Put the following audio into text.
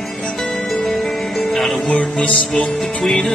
Not a word was spoke between.